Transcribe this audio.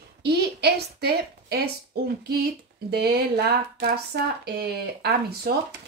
Y este es un kit de la casa Amisop.